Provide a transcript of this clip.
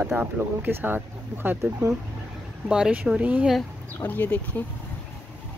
आप लोगों के साथ मुखातिब हूँ। बारिश हो रही है और ये देखें।